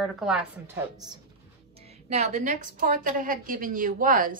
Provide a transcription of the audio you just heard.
Vertical asymptotes. Now, the next part that I had given you was